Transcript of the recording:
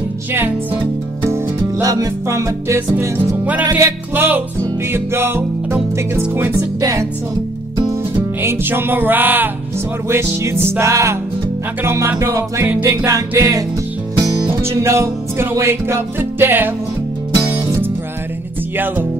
You're gentle. You love me from a distance, but when I get close, where do you go? I don't think it's coincidental. Ain't your mirage, so I'd wish you'd stop knocking on my door, playing ding dong ditch. Don't you know it's gonna wake up the devil? It's bright and it's yellow.